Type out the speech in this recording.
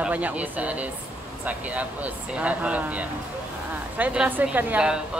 Banyak usia. Dia tak ada sakit apa, sihat walafiat. Saya terasakan yang